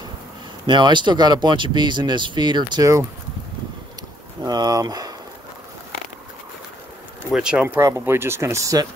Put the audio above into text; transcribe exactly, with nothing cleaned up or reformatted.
Now, I still got a bunch of bees in this feeder too, um, which I'm probably just gonna set.